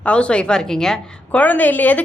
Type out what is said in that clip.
House ஒய்ஃபாக இருக்கீங்க. குழந்தை இல்லை, எதுக்கு?